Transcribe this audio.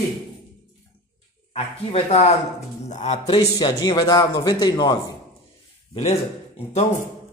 Aqui vai dar a 3 fiadinhas, vai dar 99. Beleza? Então,